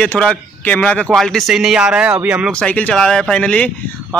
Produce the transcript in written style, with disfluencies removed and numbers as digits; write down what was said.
ये थोड़ा कैमरा का क्वालिटी सही नहीं आ रहा है। अभी हम लोग साइकिल चला रहे हैं फाइनली।